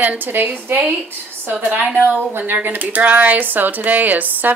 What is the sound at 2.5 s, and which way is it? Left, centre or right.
Speech, right.